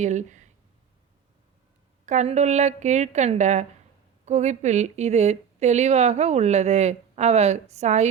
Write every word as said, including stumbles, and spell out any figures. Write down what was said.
கண்டுள்ள கீழ்க்கண்ட குறிப்பில் இது தெளிவாக உள்ளது. அவர் சாய்.